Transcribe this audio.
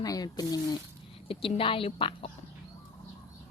ในมันเป็นยังไง จะกินได้หรือเปล่า